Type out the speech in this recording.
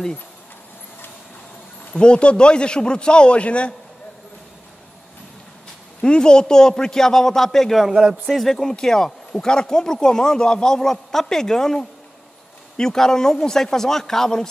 Ali. Voltou dois eixo bruto só hoje, né? Um voltou porque a válvula tava pegando, galera. Pra vocês verem como que é, ó. O cara compra o comando, a válvula tá pegando e o cara não consegue fazer uma cava, não.